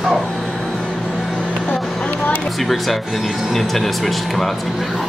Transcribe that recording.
Oh. I'm super excited for the new Nintendo Switch to come out. It's gonna be